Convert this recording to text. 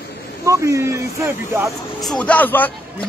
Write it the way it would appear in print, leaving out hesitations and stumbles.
No be same be that. So that's why we.